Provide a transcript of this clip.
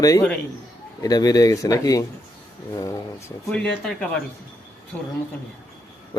এটা বেরিয়ে গেছে নাকি? আচ্ছা। কইলে তার কাবার হয়েছে ছোরের মতন।